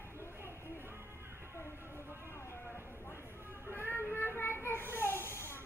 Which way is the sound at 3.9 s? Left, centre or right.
Left.